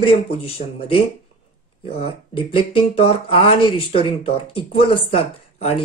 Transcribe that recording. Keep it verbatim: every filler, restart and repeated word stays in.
पोझिशनमध्ये deflecting torque आणि restoring torque equal असतात आणि.